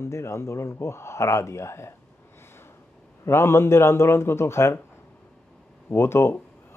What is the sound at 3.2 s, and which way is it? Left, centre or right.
Speech, left.